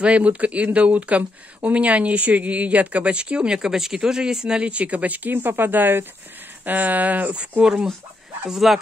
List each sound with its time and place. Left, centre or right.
0.0 s speech: right
4.6 s speech: right
7.6 s speech: centre
8.5 s speech: centre